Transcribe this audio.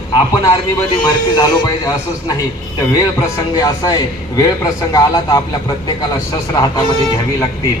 आपण आर्मीमध्ये भरती झालो पाहिजे असंच नाही, तर वेळ प्रसंग असा आहे, वेळ प्रसंग आला तर आपल्या प्रत्येकाला शस्त्र हातामध्ये घ्यावी लागतील.